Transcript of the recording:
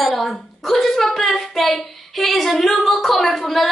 On. Because it's my birthday, here is another comment from the